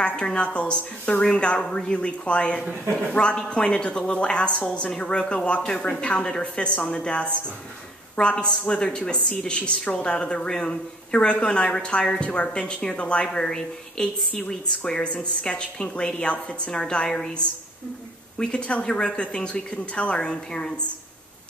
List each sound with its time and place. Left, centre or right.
0.0 s a woman's voice: left
4.9 s a woman's voice: left
10.0 s a woman's voice: left
18.4 s a woman's voice: left